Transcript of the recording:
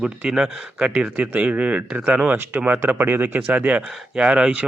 ಬುತ್ತಿನ ಕಟ್ಟಿರ್ತಾನೋ ಅಷ್ಟು ಮಾತ್ರ ಪಡೆಯೋದಕ್ಕೆ ಸಾಧ್ಯ. ಯಾರು ಆಯುಷ್ಯ.